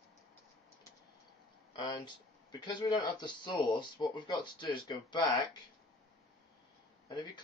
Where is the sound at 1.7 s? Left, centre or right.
Centre.